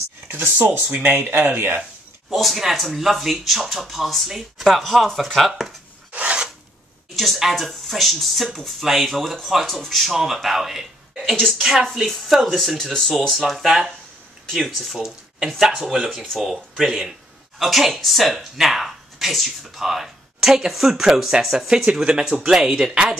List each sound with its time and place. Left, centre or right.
0.6 s speech: right
2.2 s speech: centre
6.1 s filing: right
7.2 s speech: centre
12.1 s speech: centre